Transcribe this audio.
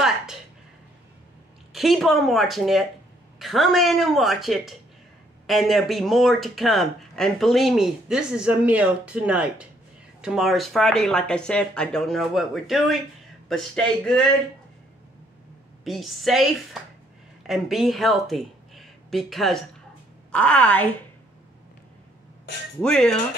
But keep on watching it. Come in and watch it. And there'll be more to come. And believe me, this is a meal tonight. Tomorrow's Friday. Like I said, I don't know what we're doing. But stay good. Be safe. And be healthy. Because I will.